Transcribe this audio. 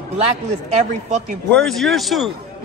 Blacklist every fucking. Where's your suit?